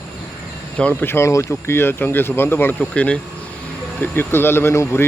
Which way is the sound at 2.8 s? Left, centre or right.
Left.